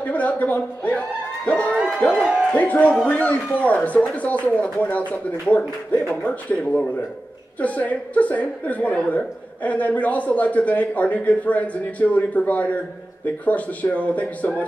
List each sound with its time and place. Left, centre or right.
0.0 s a man's voice: left